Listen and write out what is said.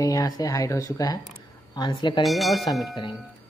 यहाँ से हाइड हो चुका है। अनसेलेक्ट करेंगे और सबमिट करेंगे।